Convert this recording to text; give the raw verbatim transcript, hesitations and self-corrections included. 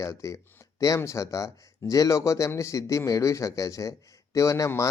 આવતી. તેમ છતાં, જે લોકો તેમની સિદ્ધિ મેળવી શકે છે તેઓને માન.